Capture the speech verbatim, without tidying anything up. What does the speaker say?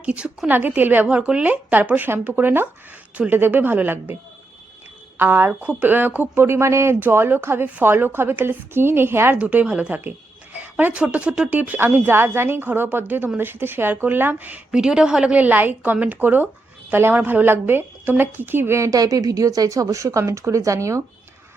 কিছুক্ষণ আগে তেল ব্যবহার করলে তারপর শ্যাম্পু করে নাও, চুলটা দেখবে ভালো লাগবে। আর খুব খুব পরিমাণে জলও খাবে, ফলও খাবে, তাহলে স্কিন হেয়ার দুটোই ভালো থাকে। মানে ছোট্ট ছোট্ট টিপস আমি যা জানি ঘরোয়া পদ্ধতি তোমাদের সাথে শেয়ার করলাম। ভিডিওটা ভালো লাগলে লাইক কমেন্ট করো, তাহলে আমার ভালো লাগবে। তোমরা কী কী টাইপের ভিডিও চাইছো অবশ্যই কমেন্ট করে জানিও।